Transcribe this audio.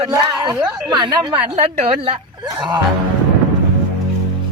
माना मारला डोला.